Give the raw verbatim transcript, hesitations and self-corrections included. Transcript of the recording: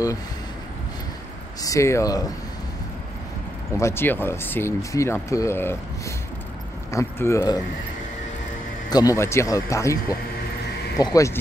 C'est, euh, on va dire, c'est une ville un peu, euh, un peu, euh, comme on va dire Paris, quoi. Pourquoi je dis